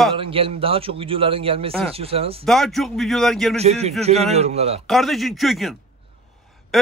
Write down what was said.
Daha çok videoların gelmesini istiyorsanız. Daha çok videoların gelmesini istiyorsanız. Çökün yorumlara. Kardeşim çökün.